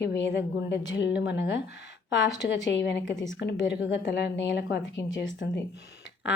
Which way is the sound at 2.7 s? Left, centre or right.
Left.